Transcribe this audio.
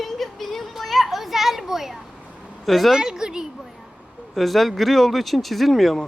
Çünkü bizim boya özel boya. Özel gri boya. Özel gri olduğu için çizilmiyor mu?